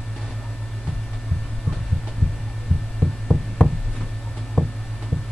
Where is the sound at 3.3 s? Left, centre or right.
Left.